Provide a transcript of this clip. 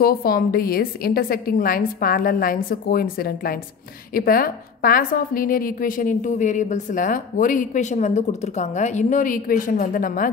So formed is intersecting lines, parallel lines, coincident lines. இப்போ pairs of linear equation in two வேரியபிள்ஸில் ஒரு equation வந்து கொடுத்துருக்காங்க, இன்னொரு equation வந்து நம்ம